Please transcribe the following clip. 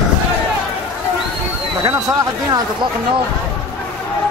لكن بصلاح الدين عند إطلاق النار.